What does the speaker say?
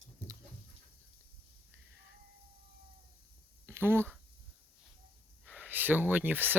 Ну, сьогодні все.